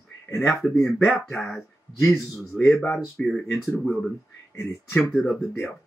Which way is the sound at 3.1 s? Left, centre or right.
Centre.